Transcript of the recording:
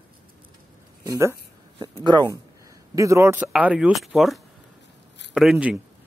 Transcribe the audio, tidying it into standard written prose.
in the ground. These rods are used for ranging.